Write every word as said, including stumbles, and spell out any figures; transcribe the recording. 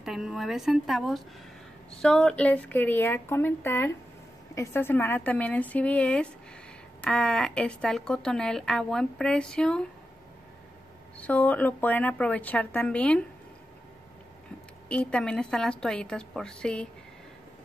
Y nueve centavos. So, les quería comentar, esta semana también en C V S uh, está el Cottonelle a buen precio. So, lo pueden aprovechar también. Y también están las toallitas por si.